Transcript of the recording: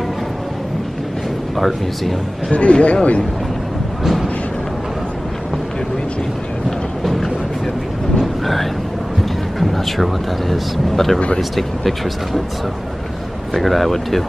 Art museum. All right. I'm not sure what that is, but everybody's taking pictures of it, so figured I would too.